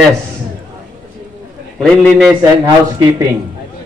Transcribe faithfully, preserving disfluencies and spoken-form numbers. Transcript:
Cleanliness and housekeeping.